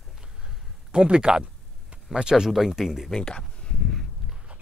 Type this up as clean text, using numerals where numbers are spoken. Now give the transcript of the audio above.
Complicado, mas te ajuda a entender. Vem cá.